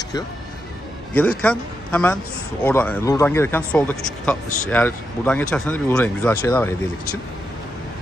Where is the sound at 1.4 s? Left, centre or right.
Centre.